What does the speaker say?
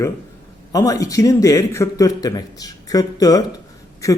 Ama 2'nin değeri kök 4 demektir. Kök 4 kök